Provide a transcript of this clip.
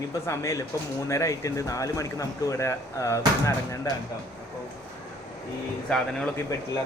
ഇനിയിപ്പോൾ സമയമില്ല, ഇപ്പോൾ 3:30 ആയിട്ടുണ്ട്. 4 മണിക്ക് നമുക്ക് ഇവിടെ ഇവിടുന്ന് ഇറങ്ങേണ്ടതാണ് കേട്ടോ. അപ്പോൾ ഈ സാധനങ്ങളൊക്കെ പെട്ടിലാ.